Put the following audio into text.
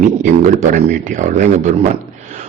எங்கள் பரமேட்டி, அவர் தான் எங்கள் பெருமான்.